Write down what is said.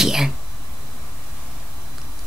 点。